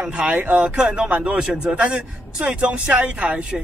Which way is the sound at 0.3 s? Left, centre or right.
Right.